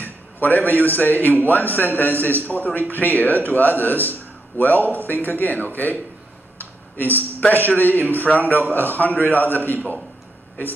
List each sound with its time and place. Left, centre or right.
0.0 s a man's voice: left